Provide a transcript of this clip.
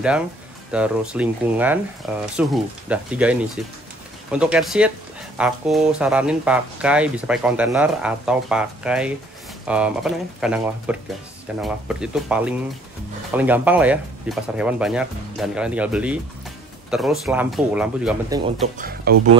Kandang, terus lingkungan, suhu. Udah tiga ini sih. Untuk cat sheet aku saranin bisa pakai kontainer atau pakai apa namanya, kandang lovebird guys. Kandang lovebird itu paling gampang lah ya, di pasar hewan banyak dan kalian tinggal beli. Terus lampu juga penting untuk hubungan.